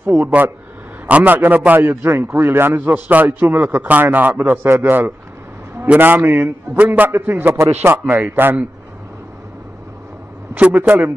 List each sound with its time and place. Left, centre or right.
1.0 s a man's voice: right
10.6 s a man's voice: right